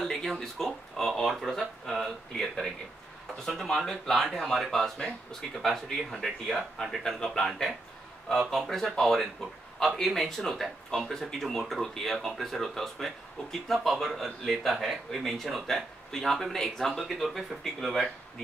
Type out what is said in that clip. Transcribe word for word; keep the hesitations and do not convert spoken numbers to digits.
लेके हम इसको और थोड़ा सा क्लियर करेंगे। तो समझो मान लो एक प्लांट है हमारे पास में, उसकी कैपेसिटी है hundred T R, hundred ton का प्लांट है। Compressor power input, अब ये मेंशन होता है कंप्रेसर की जो मोटर होती है या कंप्रेसर होता है उसमें वो कितना पावर लेता है ये मेंशन होता है। तो यहाँ पे मैंने एग्जांपल के तौर पे फिफ्टी किलोवाट।